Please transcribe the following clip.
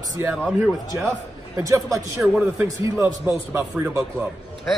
Seattle. I'm here with Jeff, and Jeff would like to share one of the things he loves most about Freedom Boat Club. Hey,